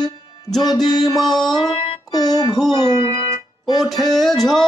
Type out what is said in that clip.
যদি মা কভু ওঠে।